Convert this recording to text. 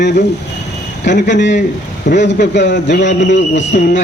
లేదు. కనుకనే రోజుకొక జవాబులు వస్తూ ఉన్నాయి.